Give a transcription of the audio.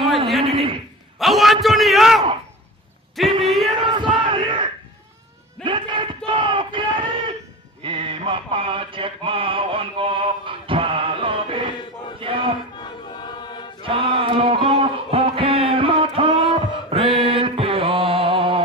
E liendni. Awacho niya, tim yiero sani nikech tho ok. Gima pachiek ma wan go chalo gi chalo go oke matop rin piyo.